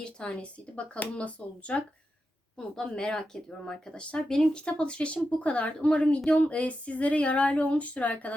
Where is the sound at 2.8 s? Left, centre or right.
Centre.